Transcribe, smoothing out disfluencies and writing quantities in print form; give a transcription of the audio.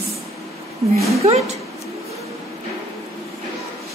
Very good.